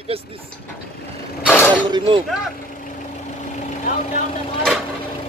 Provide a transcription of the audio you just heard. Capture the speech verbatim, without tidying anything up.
Because this I can remove. Down, down the.